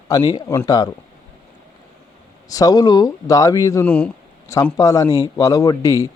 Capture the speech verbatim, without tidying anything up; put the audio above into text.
అని ఉంటారు. సౌలు దావీదును చంపాలని వలవొడ్డి.